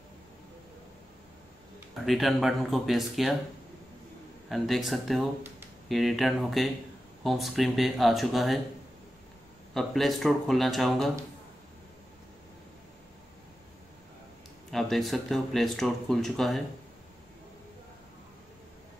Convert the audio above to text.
Return button को press किया and देख सकते हो ये रिटर्न होके होम स्क्रीन पे आ चुका है। अब प्ले स्टोर खोलना चाहूँगा। आप देख सकते हो प्ले स्टोर खुल चुका है।